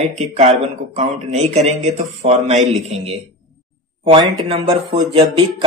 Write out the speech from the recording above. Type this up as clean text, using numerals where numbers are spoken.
के कार्बन को काउंट नहीं करेंगे तो फॉर्माइल लिखेंगे। पॉइंट नंबर 4, जब भी